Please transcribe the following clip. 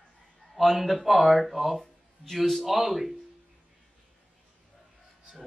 On the part of Jews only. So